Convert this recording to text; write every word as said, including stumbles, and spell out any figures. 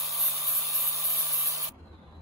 (no speech)